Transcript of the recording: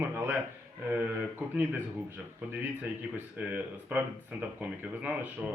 Але копніть десь глубже. Подивіться якихось справді стендап-коміків. Ви знали, що